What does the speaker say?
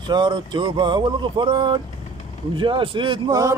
شهر التوبة والغفران وجا سيدنا.